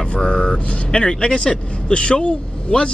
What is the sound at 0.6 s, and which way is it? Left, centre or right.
Speech, left.